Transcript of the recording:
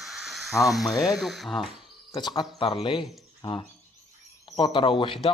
ها هما هادو، ها كتقطر ليه، ها قطرة وحده.